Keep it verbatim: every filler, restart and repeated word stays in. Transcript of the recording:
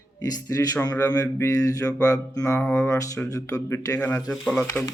স্ত্রী সংগ্রামে বীর্যপাত না হওয়া আশ্চর্য। তদবিরটি এখানে আছে। পলাতক।